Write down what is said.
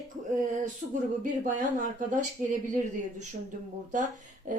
Su grubu bir bayan arkadaş gelebilir diye düşündüm burada.